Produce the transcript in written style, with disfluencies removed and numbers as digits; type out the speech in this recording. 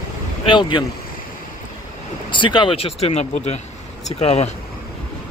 Елгін. Цікава частина буде. Цікава.